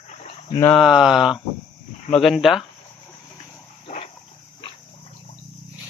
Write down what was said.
Na maganda.